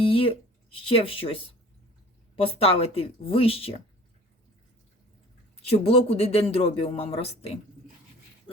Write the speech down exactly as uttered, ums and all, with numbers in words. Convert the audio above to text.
Її ще в щось поставити вище, щоб було куди дендробіумам рости.